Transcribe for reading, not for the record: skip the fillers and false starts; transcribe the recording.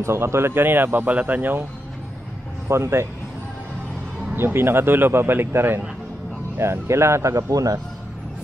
So katulad kanina, babalatan yung konti. Yung pinakadulo, babalik rin. Yan, kailangan tagapunas.